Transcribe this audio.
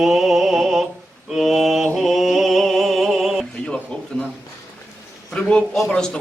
Михаїла Ковтуна прибув образ.